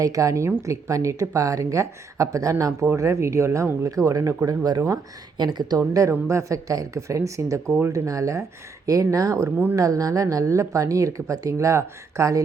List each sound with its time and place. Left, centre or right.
0.0 s speech: right
3.9 s speech: right
5.4 s speech: right
5.9 s speech: right